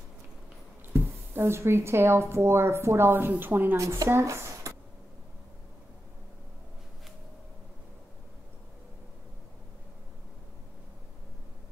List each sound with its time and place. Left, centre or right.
0.8 s speech: right
3.7 s speech: right
4.2 s a sound: right